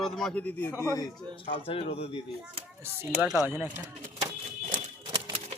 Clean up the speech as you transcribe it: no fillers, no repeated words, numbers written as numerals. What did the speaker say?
রোদ মাখিয়ে দিয়ে দিয়েছে, ছাল ছাড়িয়ে রোদে দিয়ে দিয়েছে। সিলভার কাপ আছে না একটা?